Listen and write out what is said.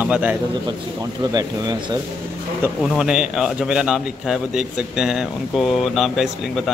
बताया था जो पर्ची काउंटर पर बैठे हुए हैं सर, तो उन्होंने जो मेरा नाम लिखा है वो देख सकते हैं। उनको नाम का स्पेलिंग।